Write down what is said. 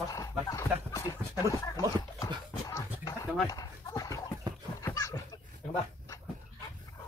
7, 8, 9, 20, 21, 22, 23.